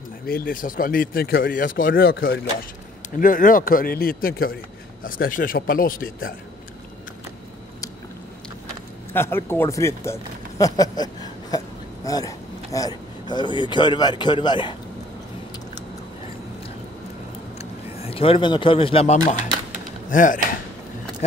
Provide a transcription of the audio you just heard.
Willis, jag ska ha en liten curry. Jag ska ha en röd curry, Lars. En röd curry, en liten curry. Jag ska shoppa loss lite här. Alkoholfritt där. Här, här. Kurvar, kurvar. Kurven och kurvens lilla mamma. Här.